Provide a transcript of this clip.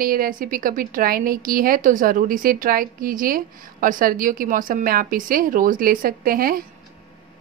ये रेसिपी कभी ट्राई नहीं की है तो ज़रूर इसे ट्राई कीजिए और सर्दियों के मौसम में आप इसे रोज़ ले सकते हैं।